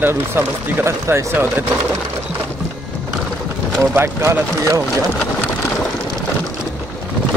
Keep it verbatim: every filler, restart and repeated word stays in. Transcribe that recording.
रूसा बस्ती का रास्ता ऐसा होता है दोस्तों। और बाइक का हालत ये हो गया।